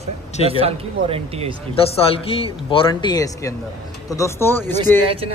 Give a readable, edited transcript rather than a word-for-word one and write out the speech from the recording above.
ठीक है, 10 साल की वारंटी है इसकी। 10 साल की वारंटी है इसके अंदर। तो दोस्तों इसके